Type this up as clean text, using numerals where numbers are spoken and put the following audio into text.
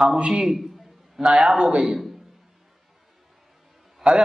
खामोशी नायाब हो गई है। अगर।